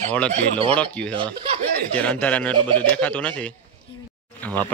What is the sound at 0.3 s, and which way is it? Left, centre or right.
Speech, centre.